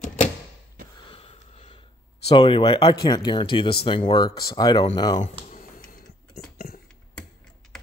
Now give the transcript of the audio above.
So anyway, I can't guarantee this thing works. I don't know.